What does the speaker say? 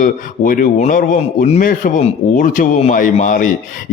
ഒരു ഉണർവും ഉന്മേഷവും ഊർജവുമായി മാറി.